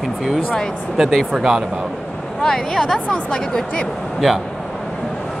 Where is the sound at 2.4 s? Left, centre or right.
Centre.